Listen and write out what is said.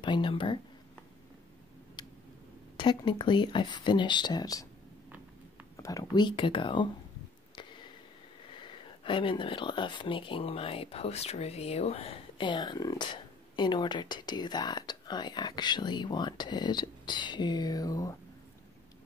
By number. Technically, I finished it about a week ago. I'm in the middle of making my post review, and in order to do that, I actually wanted to.